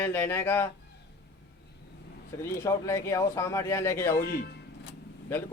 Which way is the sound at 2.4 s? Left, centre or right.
Centre.